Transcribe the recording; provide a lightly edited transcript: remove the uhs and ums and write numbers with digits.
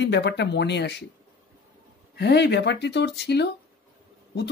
ব্যাপারটা মনে আসে, হ্যাঁ এই ব্যাপারটি তো ওর ছিল। ও তো।